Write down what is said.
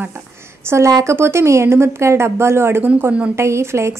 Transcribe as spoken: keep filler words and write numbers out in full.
So లేకపోతే మీ ఎండుమిరపకాయల డబ్బాలు అడుగును కొన్ని ఉంటాయి ఫ్లేక్స్.